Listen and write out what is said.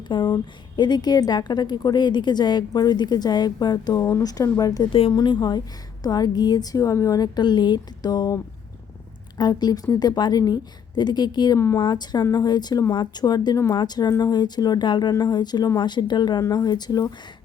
কারণ এদিকে ডাকাডাকি করে এদিকে যায় একবার, ওইদিকে যায় একবার, তো অনুষ্ঠান বাড়িতে তো এমনই হয়। তো আর গিয়েছিও আমি অনেকটা লেট, তো আর ক্লিপস নিতে পারিনি। তো এদিকে কি মাছ রান্না হয়েছিল, মাছ ছোঁয়ার দিনও মাছ রান্না হয়েছিল, ডাল রান্না হয়েছিল, মাছের ডাল রান্না হয়েছিল।